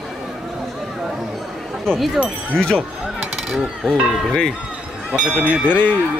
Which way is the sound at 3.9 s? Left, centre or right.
Centre.